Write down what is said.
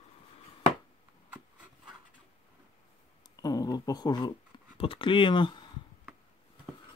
Тут, похоже, подклеено.